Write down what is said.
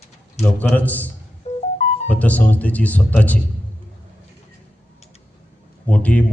लवकरच पतसंस्थेची स्वतःची मोठी.